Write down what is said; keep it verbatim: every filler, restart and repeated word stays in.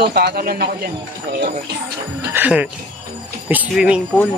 Tatalon ako dyan. May swimming pool.